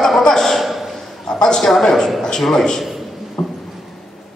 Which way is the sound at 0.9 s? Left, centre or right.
Centre.